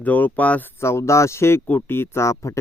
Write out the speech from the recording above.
जवळपास 1400 कोटीचा फटका.